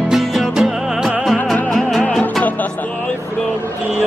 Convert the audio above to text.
A te, stai fronte.